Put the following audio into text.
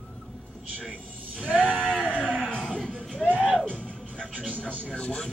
Shane. Yeah! After discussing their work,